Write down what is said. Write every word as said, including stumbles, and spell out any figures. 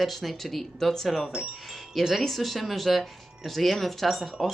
Czyli docelowej. Jeżeli słyszymy, że żyjemy w czasach.